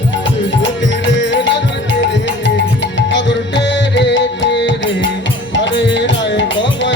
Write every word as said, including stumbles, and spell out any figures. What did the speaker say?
তেরে নাগর তেরে নাগর তেরে তেরে হরে রায়।